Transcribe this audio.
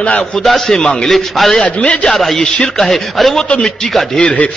खुदा से मांग ले। अरे अजमेर जा रहा है, ये शिरक है, अरे वो तो मिट्टी का ढेर है।